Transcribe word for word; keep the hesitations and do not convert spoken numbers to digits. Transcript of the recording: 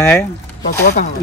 है।